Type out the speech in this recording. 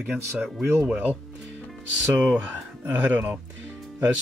Against that wheel well. So I don't know.